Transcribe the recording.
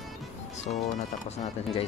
So natapos natin guys.